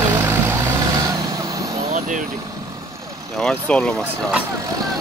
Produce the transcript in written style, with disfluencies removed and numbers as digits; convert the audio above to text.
Sağa devirdik. Yavaş zorlaması lazım.